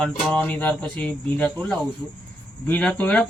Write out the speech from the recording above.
કંટોળોની ત્યાર પછી ભીંડા તોડ લાવું છું. ભીંડા તોડ્યા.